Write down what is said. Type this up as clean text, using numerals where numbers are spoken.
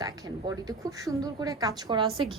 দেখেন বডিতে খুব সুন্দর করে কাজ করা আছে।